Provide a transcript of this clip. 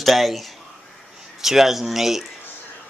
Day, 2008.